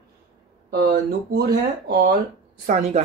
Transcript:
नूपुर है और सानिका।